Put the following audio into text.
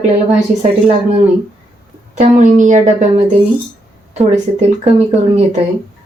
आपल्याला भाजीसाठी लागणार नाही, त्यामुळे मी या डब्यामध्ये थोडेसे तेल कमी करून घेत आहे.